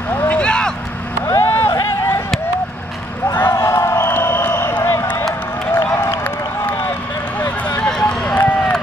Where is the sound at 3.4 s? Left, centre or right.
Left.